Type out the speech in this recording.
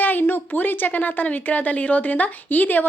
ಇನ್ನು ಪೂರಿ ಜಗನ್ನಾಥನ ವಿಗ್ರಹದಲ್ಲಿ ಇರೋದ್ರಿಂದ ಈ.